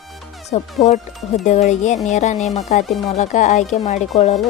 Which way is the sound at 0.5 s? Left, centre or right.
Centre.